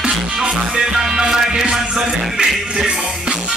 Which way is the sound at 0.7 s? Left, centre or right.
Centre.